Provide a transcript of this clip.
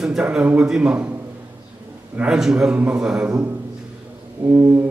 نتاعنا هو ديما نعالجوا هذا المرضى هذو.